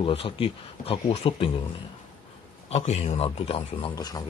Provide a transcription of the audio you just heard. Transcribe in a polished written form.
さっき加工しとってんけどね、開けへんようになる時あるんですよ。なんか知らんけど。